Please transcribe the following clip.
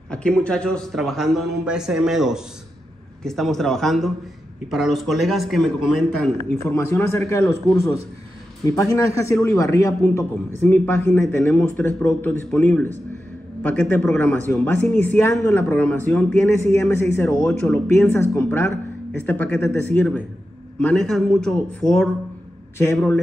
Aquí, muchachos, trabajando en un BCM2. Aquí estamos trabajando. Y para los colegas que me comentan información acerca de los cursos, mi página es jazielolivarria.com. Es mi página y tenemos tres productos disponibles. Paquete de programación. Vas iniciando en la programación, tienes IM608, lo piensas comprar, este paquete te sirve. Manejas mucho Ford, Chevrolet.